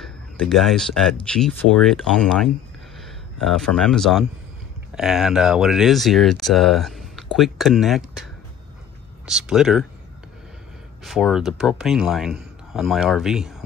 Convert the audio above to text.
The guys at G4IT online from Amazon. And what it is here, it's a quick connect splitter for the propane line on my RV.